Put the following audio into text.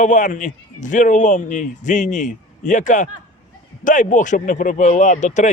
Коварній, віроломній війні, яка, дай Бог, щоб не привела до третьої.